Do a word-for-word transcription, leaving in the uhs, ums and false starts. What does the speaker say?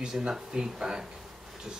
Using that feedback to